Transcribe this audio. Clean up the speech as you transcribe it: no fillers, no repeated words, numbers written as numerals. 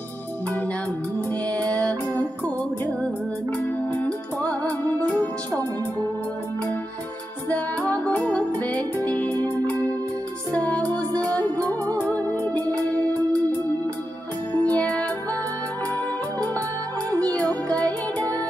Nằm nghe cô đơn thoáng bước trong buồn, giá bút về tìm sao rơi gối đêm. Nhà vắng mang nhiều cây đắng.